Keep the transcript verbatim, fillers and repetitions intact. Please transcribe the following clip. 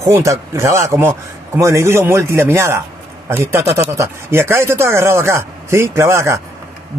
Junta, clavada, como, como le digo yo, multilaminada. Así, ta, ta, ta, ta, ta. Y acá esto está agarrado acá, ¿sí? Clavada acá.